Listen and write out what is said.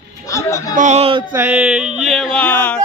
बहुत सही, ये बात।